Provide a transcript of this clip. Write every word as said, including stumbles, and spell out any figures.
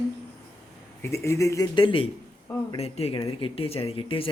ഇത് ഇത് ഇത് ഇതല്ലേ ഇവിടെ നെറ്റ് വെക്കണം. ഇതിൽ കെട്ടി വെച്ചാൽ മതി, കെട്ടി വെച്ചാൽ.